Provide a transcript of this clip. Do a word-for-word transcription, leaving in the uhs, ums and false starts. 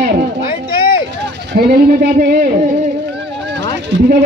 खलबली मचाते हैं।